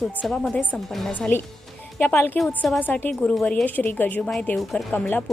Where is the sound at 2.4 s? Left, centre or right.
Left.